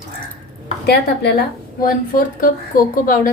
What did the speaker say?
त्यात आपल्याला 1/4 cup cocoa powder.